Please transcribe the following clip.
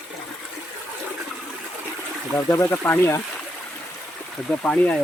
धबधब्याचं पाणी आहे, सध्या पाणी आहे.